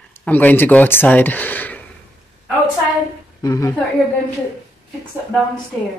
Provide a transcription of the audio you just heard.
I'm going to go outside. Outside? Mm-hmm. I thought you were going to fix up downstairs.